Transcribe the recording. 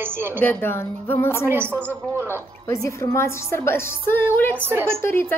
Asemenea. Da, Doamne, vă mulțumesc. O zi bună. O zi frumoasă și să sărbătoriți.